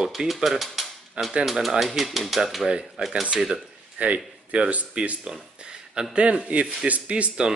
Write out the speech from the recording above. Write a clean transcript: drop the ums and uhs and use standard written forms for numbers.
Deeper, and then when I hit in that way, I can see that, hey, there is piston. And then if this piston